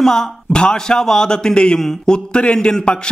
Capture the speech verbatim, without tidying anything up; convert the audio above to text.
ഭാഷാവാദത്തിന്റെയും ഉത്തരേന്ത്യൻ പക്ഷ